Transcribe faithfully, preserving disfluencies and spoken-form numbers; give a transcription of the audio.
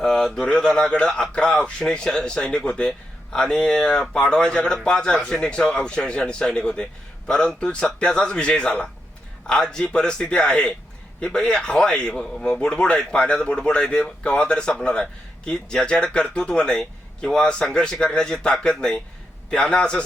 अ, दुर्योधनाकडे अकरा औक्षणिक स- सैनिक होते आणि पांडवांच्याकडे पाच औक्षणिक औक्षणिक सैनिक होते, परंतु सत्याचाच विजय झाला. आज जी परिस्थिती आहे ही बाई हवा आहे, बुडबुड आहेत, पाण्याचं बुडबुड आहे, ते केव्हा तरी संपणार आहे. की ज्याच्याकडे कर्तृत्व नाही किंवा संघर्ष करण्याची ताकद नाही त्यांना असं.